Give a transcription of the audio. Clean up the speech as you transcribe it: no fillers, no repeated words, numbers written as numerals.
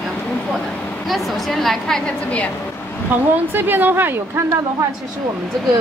样工作的。那首先来看一下这边，皇宫这边的话，有看到的话，其实我们这个。